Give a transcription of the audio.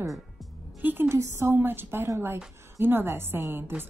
He can do so much better. Like, you know that saying, there's